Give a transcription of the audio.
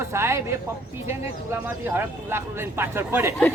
સાહેબ, એ પપ્પી છે ને ચૂલામાંથી હળગતું લાકડું લઈને પાછળ પડે.